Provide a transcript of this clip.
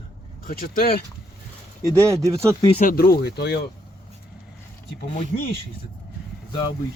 Хоча те іде 952, то я типу модніший за обичний.